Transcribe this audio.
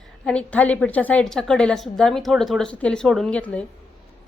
आणि थालीपीठच्या साईडच्या कडेलासुद्धा मी थोडं थोडंसं तेल सोडून घेतलं आहे.